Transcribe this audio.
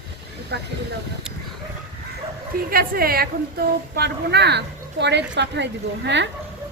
এই পাখিগুলো। ঠিক আছে, এখন তো পারবো না, পরে পাঠাই দিব। হ্যাঁ।